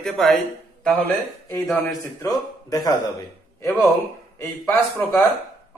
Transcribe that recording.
পাই, তাহলে এই ধরনের চিত্র দেখা যাবে। এবং এই পাঁচ প্রকার।